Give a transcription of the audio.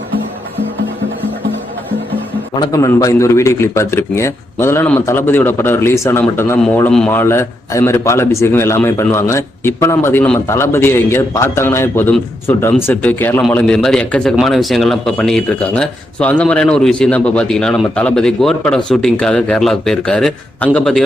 வணக்கம் நண்பா, இந்த ஒரு வீடியோ கிளிப் பார்த்துருப்பீங்க. முதல்ல நம்ம தளபதியோட படம் ரிலீஸ் ஆனால் மட்டும்தான் மோளம், மாலை, அதே மாதிரி பாலாபிஷேகம் எல்லாமே பண்ணுவாங்க. இப்போலாம் பார்த்தீங்கன்னா நம்ம தளபதியை எங்கேயாவது பார்த்தாங்கன்னா போதும். So drum set, Kerala மோளம், இது மாதிரி எக்கச்சக்கமான விஷயங்கள்லாம் இப்போ பண்ணிக்கிட்டு இருக்காங்க. ஸோ அந்த மாதிரியான ஒரு விஷயம் தான் இப்போ பார்த்தீங்கன்னா நம்ம தளபதி கோட் படம் ஷூட்டிங்காக கேரளாவுக்கு போயிருக்காரு. அங்கே பார்த்தீங்கன்னா.